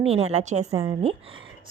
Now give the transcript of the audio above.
నేను ఎలా చేశానని.